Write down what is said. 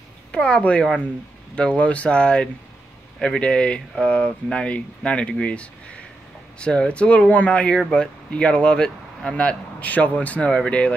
Probably on the low side every day of 90 degrees. So it's a little warm out here, but you gotta love it. I'm not shoveling snow every day.